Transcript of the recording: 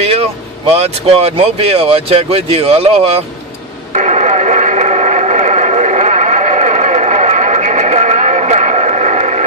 Mod Squad Mobile, I check with you. Aloha.